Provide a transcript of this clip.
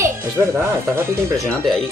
Es verdad, está Agapito impresionante ahí.